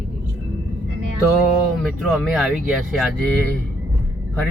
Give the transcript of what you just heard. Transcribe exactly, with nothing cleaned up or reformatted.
અને તો મિત્રો, અમે આવી ગયા છે આજે. ફરી.